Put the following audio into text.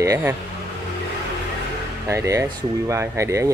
Đĩa ha, hai đĩa xuôi vai, hai đĩa nha.